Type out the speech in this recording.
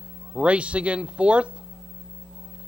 Racing in fourth.